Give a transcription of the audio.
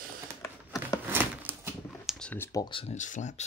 So this box and its flaps.